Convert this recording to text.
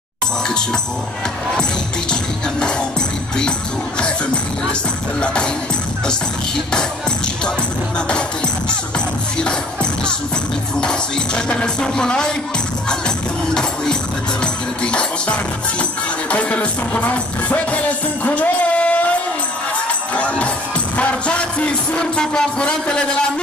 Facă ce vor. Hey DJ, N-O-B-B2. Femeile sunt pe la tine, ăsta e hit. Și toată lumea poate să confirme că sunt femei frumoase aici. Fetele sunt cu noi? Alergăm undeva ele de la grădiniță. Bogdan, fiecare. Fetele sunt cu noi? Fetele sunt cu noi! Bărbații sunt cu concurentele de la